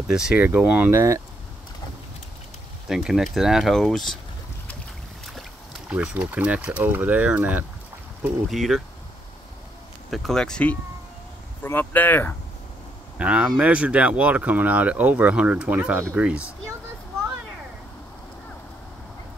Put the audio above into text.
This here go on that, then connect to that hose, which will connect to over there in that pool heater that collects heat from up there. And I measured that water coming out at over 125 degrees. Feel this water.